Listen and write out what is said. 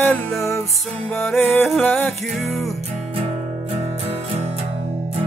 Love somebody like you.